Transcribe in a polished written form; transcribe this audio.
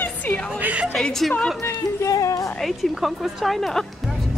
See our A-Team, yeah, A-Team conquers China.